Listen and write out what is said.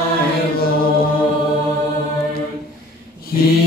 Lord. He